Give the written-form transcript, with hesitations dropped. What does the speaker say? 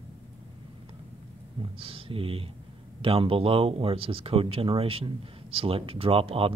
Let's see. Down below where it says code generation, select drop